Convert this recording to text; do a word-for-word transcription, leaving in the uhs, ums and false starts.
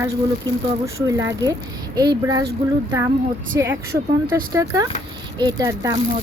ব্রাশগুলো কিন্তু অবশ্যই লাগে। এই ব্রাশগুলোর দাম হচ্ছে একশো পঞ্চাশ টাকা, এটার দাম হচ্ছে।